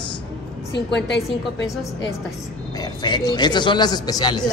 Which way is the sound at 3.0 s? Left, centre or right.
Centre.